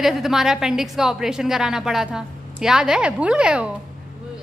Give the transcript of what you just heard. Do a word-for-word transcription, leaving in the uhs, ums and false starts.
जैसे तुम्हारा अपेंडिक्स का ऑपरेशन कराना पड़ा था, याद है? भूल गए हो?